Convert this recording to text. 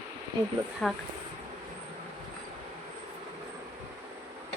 এগুলো থাক।